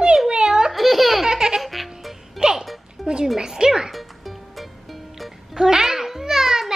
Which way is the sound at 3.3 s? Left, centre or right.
Centre.